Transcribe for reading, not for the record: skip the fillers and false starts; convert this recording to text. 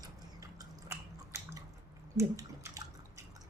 เยี่ยม